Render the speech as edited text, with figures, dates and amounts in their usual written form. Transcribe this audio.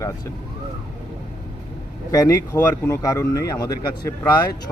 আছেন। প্যানিক হওয়ার কোনো কারণ নেই। আমাদের কাছে প্রায়